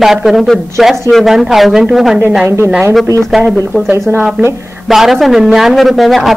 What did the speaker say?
बात करूं तो जस्ट ये 1299 रुपीज का है। बिल्कुल सही सुना आपने, 1299 रुपए में आप।